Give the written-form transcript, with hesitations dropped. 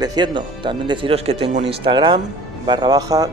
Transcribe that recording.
Creciendo. También deciros que tengo un Instagram,